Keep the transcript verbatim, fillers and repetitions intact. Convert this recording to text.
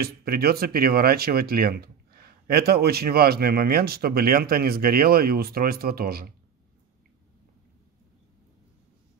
Есть придется переворачивать ленту. Это очень важный момент, чтобы лента не сгорела и устройство тоже.